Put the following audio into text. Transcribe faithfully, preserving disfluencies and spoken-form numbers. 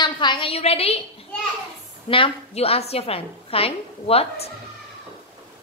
Nam Khánh, are you ready? Yes. Now you ask your friend. Khánh, what?